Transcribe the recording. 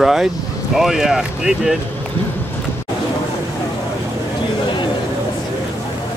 Ride? Oh yeah, they did.